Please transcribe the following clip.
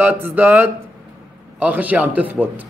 تزداد، آخر شيء عم تثبت.